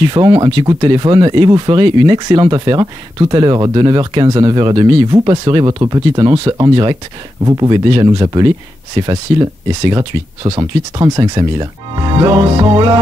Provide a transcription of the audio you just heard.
Chiffon, un petit coup de téléphone et vous ferez une excellente affaire. Tout à l'heure, de 9h15 à 9h30, vous passerez votre petite annonce en direct. Vous pouvez déjà nous appeler, c'est facile et c'est gratuit. 68 35 5000. Dans son.